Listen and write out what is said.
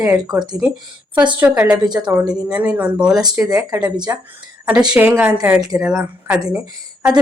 ಹೇಳ್ಕೊಡ್ತೀನಿ. ಫಸ್ಟು ಕಡಲೆ ಬೀಜ ತೊಗೊಂಡಿದ್ದೀನಿ ನಾನು. ಇಲ್ಲಿ ಒಂದು ಬೌಲಷ್ಟಿದೆ ಕಡಲೆ ಬೀಜ, ಅಂದರೆ ಶೇಂಗಾ ಅಂತ ಹೇಳ್ತೀರಲ್ಲ ಅದನ್ನೇ.